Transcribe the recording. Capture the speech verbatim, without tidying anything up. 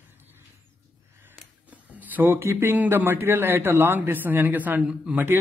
So keeping the material at a long distance, यानी कि असां मटीरियल।